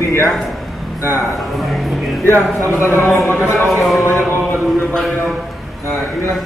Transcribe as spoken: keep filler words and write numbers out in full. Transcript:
Ya. Nah, ya, selamat datang Om. Makasih Om, banyak Om. Aduh, Om. Nah, inilah.